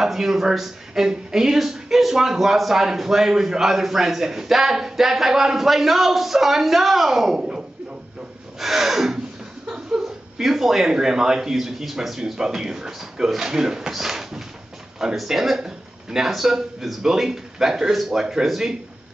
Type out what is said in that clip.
The universe, and you just want to go outside and play with your other friends. And Dad, Dad, can I go out and play? No, son, no! No, no, no, no. Beautiful anagram I like to use to teach my students about the universe goes universe. Understand it? NASA, visibility, vectors, electricity.